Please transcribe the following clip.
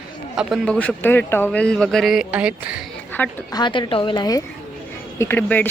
आपण बघू शकतो, हे टॉवेल वगैरे आहेत. हा तर टॉवेल आहे. इकडे बेड.